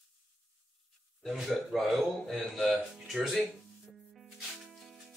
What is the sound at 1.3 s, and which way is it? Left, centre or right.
Speech, centre.